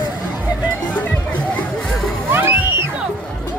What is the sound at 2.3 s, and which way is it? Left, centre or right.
Music, right.